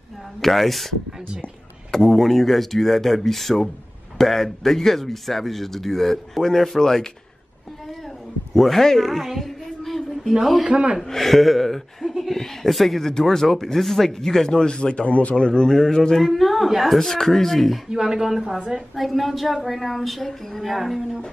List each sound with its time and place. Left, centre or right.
0.4 s speech: centre
8.5 s a sound: centre
10.6 s speech: right
11.0 s speech: centre; by 15.3 s left
15.3 s a man's voice: centre
17.8 s speech: centre
18.9 s speech: centre